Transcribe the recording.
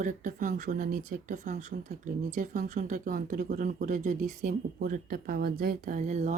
একটা ফাংশন আর নিচে একটা ফাংশন থাকলে নিচের ফাংশনটাকে অন্তরীকরণ করে যদি সেম উপরেরটা পাওয়া যায়, তাহলে লন।